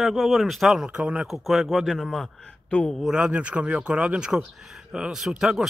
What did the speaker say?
Ja govorim stalno kao neko ko je godinama tu u Radničkom i oko Radničkog, su ta